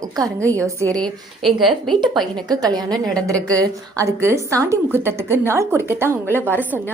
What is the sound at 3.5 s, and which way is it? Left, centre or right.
A woman's voice, right.